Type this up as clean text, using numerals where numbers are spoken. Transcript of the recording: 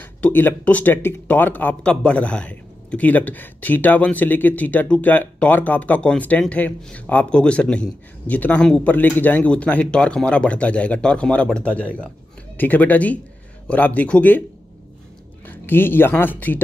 तो electrostatic torque आपका बढ़ रहा है, क्योंकि थीटा 1 से लेके थीटा 2 क्या टॉर्क आपका कांस्टेंट है? आप कहोगे सर नहीं, जितना हम ऊपर लेके जाएंगे उतना ही टॉर्क हमारा बढ़ता जाएगा, टॉर्क हमारा बढ़ता जाएगा। ठीक है बेटा जी। और आप देखोगे कि यहाँ थीटा